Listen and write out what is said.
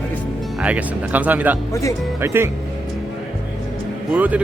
알겠습니다. 알겠습니다. 감사합니다. 화이팅! 화이팅! 보여드리고.